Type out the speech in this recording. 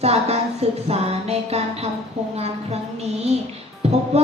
จากการศึกษาในการทำโครงงานครั้งนี้ พบว่า